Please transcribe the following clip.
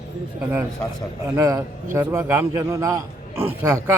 અને સર્વ ગામજનોના સહકાર.